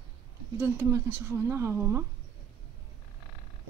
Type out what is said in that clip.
إذا كما كنشوفوا هنا ها هما.